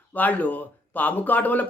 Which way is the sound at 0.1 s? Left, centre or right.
Left.